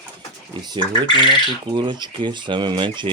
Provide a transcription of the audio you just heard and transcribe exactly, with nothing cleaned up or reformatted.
І сьогодні наші курочки саме менше.